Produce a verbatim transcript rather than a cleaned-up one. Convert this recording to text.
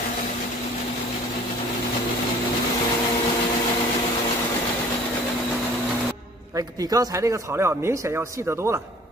哎，比刚才那个草料明显要细得多了。